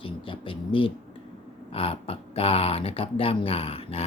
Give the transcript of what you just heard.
ริงๆจะเป็นมีด ปากกานะครับด้ามงานะ